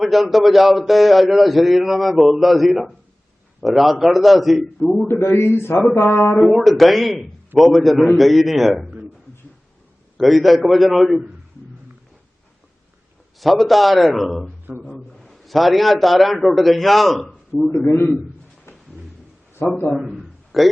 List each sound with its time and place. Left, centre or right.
0.0 s a man's voice: centre
5.0 s a man's voice: left
6.4 s a man's voice: centre
10.2 s a man's voice: centre
13.4 s a man's voice: centre
14.7 s a man's voice: right
15.2 s a man's voice: centre
19.5 s a man's voice: left
20.5 s speech: centre